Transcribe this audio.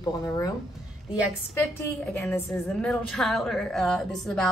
People in the room. The X50, again, this is the middle child, or this is about